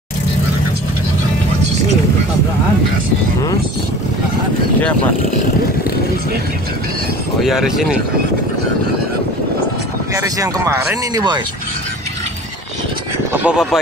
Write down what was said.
Siapa? Oh, Yaris ini. Yaris yang kemarin ini, boy. Bapak-bapak.